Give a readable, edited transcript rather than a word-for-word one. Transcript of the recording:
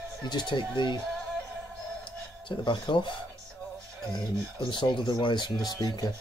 You just take the back off, unsolder the wires from the speaker.